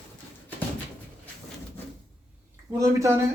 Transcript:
Burada bir tane.